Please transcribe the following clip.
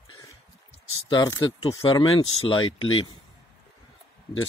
Started to ferment slightly. The